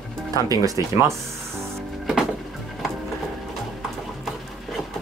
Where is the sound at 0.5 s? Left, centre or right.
Right.